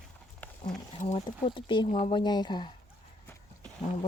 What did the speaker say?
หัวตะปุตะปิ หัวบ่ใหญ่ค่ะ หัวบ่